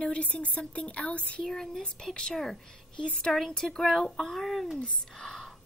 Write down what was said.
Noticing something else here in this picture. He's starting to grow arms.